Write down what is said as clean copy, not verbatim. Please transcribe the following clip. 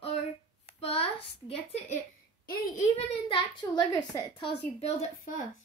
First. Get it? Even in the actual Lego set, it tells you build it first.